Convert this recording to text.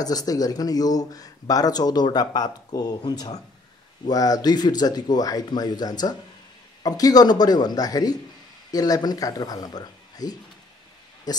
जस्तै गरिकन यो 12-14वटा पातको हुन्छ वा 2 फिट जतिको हाइटमा यो जान्छ। अब के गर्नु पर्यो भन्दाखेरि यसलाई पनि काटेर फाल्नु पर्यो है।